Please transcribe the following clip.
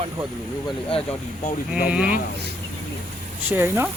ထွက်တယ်လို့မျိုးပဲလေ။အဲဒါကြောင့်ဒီပေါက်တွေဒီလောက်များတာ။ ရှယ်နော်။